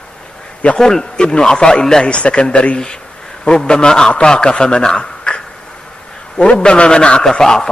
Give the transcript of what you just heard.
يقول ابن عطاء الله السكندري: ربما أعطاك فمنعك، وربما منعك فأعطاك.